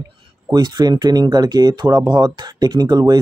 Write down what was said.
कोई strength training करके, थोड़ा बहुत टेक्निकल वे।